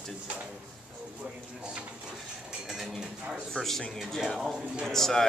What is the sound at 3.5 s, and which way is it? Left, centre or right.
Speech, centre.